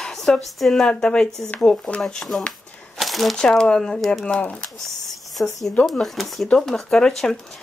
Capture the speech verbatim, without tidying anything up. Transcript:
Собственно, давайте сбоку начну. Сначала, наверное, со съедобных, несъедобных. Короче,